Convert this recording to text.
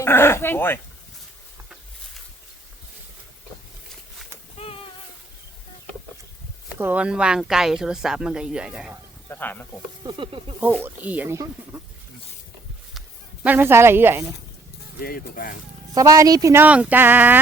โอ้ย ก็มันวางไกลโทรศัพท์มันก็เอื่อยกัน จะถ่ายมันผม โหดอีอันนี้ มันภาษาอะไรเอื่อยนี่ เยอะอยู่ตรงกลาง สบายดีพี่น้องจ้า